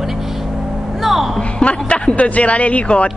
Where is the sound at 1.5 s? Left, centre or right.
Left.